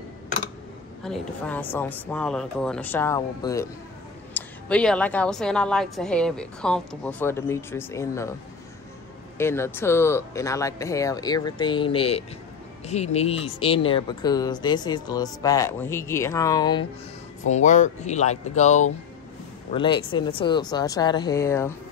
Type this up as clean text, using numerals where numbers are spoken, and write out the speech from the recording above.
I need to find something smaller to go in the shower, but yeah, like I was saying, I like to have it comfortable for Demetrius in the tub, and I like to have everything that he needs in there because this is the little spot. When he get home from work, he like to go relax in the tub. So I try to have